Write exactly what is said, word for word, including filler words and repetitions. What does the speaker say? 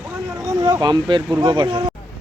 পাম্পের পূর্ব পাশে।